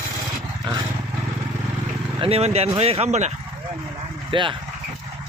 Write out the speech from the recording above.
อ่ะ อันนี้มันแดนพญาคำป่ะน่ะ เดี๋ยว